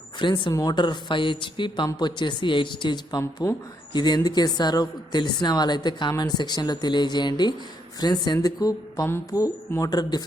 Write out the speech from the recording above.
Friends, motor 5 HP, pump వచ్చేసి 8 stage పంపు. ఇది ఎందుకు వేస్తారో తెలిసిన వాళ్ళైతే కామెంట్ సెక్షన్లో తెలియజేయండి. ఫ్రెండ్స్, ఎందుకు పంపు మోటార్?